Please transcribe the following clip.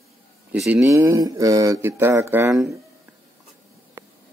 Di sini kita akan